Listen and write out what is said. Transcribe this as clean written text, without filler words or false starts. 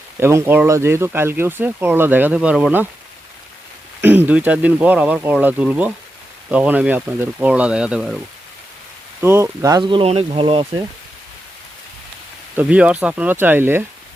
এবং করলা যেহেতু কালকে উঠছে, করলা দেখাতে পারবো না, 2-4 দিন পর আবার করলা তুলবো, তখন আমি আপনাদের করলা দেখাতে পারবো। তো গাছগুলো অনেক ভালো আছে। তো ভিউয়ার্স, আপনারা চাইলে